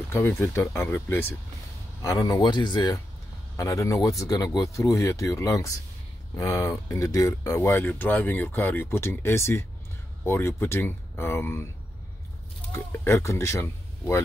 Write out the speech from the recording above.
Cabin filter and replace it. I don't know what is there, and I don't know what's gonna go through here to your lungs in the day while you're driving your car. You're putting AC or you're putting air condition while.